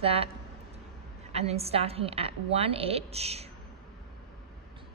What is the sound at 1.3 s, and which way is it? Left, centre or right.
A woman's voice, centre.